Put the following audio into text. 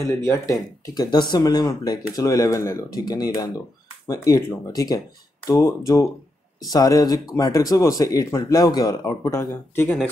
ले लिया 10, ठीक है, 10 से मैंने मल्टीप्लाई किया, चलो 11 ले लो, ठीक है, नहीं रहने दो, मैं 8 लूँगा, ठीक है। तो जो सारे जो मैट्रिक्स होगा उससे 8 मल्टीप्लाई हो गया और आउटपुट आ गया, ठीक है। नेक्स्ट।